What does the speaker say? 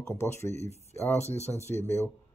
Compulsory. If IRCC sends you a mail,